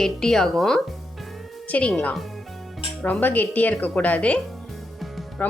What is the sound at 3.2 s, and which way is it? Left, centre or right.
Speech, left.